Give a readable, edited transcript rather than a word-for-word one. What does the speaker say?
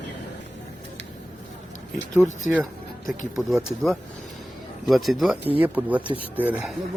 І Турція такі по 22, 22 і є по 24.